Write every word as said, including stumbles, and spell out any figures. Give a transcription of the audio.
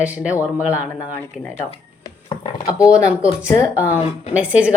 ഓർമ്മകളാണെന്നാണ് കാണിക്കുന്നത് കേട്ടോ. അപ്പോൾ നമുക്ക് കുറച്ച് മെസ്സേജ്.